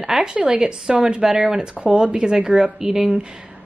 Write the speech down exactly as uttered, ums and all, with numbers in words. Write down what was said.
I actually like it so much better when it's cold because I grew up eating